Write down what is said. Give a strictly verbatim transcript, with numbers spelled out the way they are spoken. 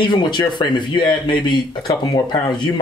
Even with your frame, if you add maybe a couple more pounds, you